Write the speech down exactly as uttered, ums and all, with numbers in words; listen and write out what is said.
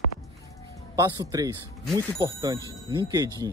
Passo três, muito importante, LinkedIn.